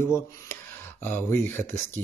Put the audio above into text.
Виїхати з